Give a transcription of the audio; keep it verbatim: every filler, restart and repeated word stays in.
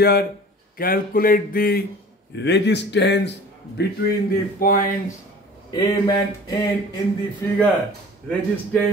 Here, calculate the resistance between the points M and N in the figure. Resistance.